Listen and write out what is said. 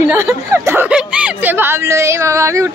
না। তবে সে ভাবলো এই বাবা আমি।